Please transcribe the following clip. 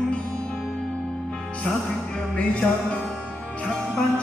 灑脫讓你走，趁班。